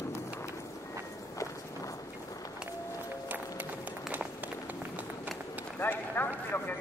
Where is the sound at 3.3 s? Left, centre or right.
Right.